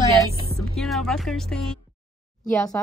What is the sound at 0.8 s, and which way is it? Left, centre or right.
Speech, centre.